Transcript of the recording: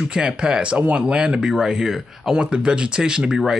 You can't pass. I want land to be right here. I want the vegetation to be right.